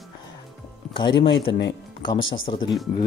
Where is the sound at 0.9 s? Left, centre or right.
Centre.